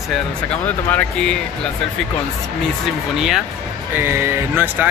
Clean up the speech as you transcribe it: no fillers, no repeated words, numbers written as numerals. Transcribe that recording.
Nos acabamos de tomar aquí la selfie con Miss Sinfonía. No está.